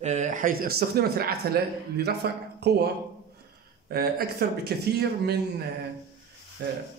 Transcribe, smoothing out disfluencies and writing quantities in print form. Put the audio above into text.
حيث استخدمت العتلة لرفع قوة أكثر بكثير من.